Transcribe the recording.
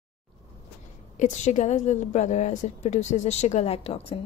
It's Shigella's little brother as it produces a Shiga-like toxin.